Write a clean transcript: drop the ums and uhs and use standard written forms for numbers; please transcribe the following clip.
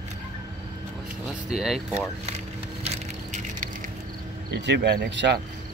What's the A for? You too bad, next shot.